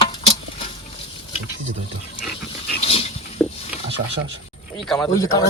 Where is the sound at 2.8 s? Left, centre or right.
Centre.